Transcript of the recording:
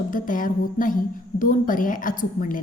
शब्द तयार होत नाही. दोन पर्याय अचूक म्हणलेला.